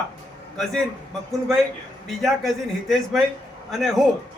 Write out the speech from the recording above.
Cousin Bakulbhai, બીજા cousin Hiteshbhai અને હું.